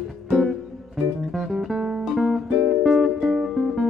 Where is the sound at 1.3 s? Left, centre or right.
Centre.